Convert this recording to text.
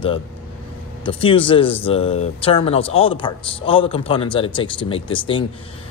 The fuses, the terminals, all the parts, all the components that it takes to make this thing.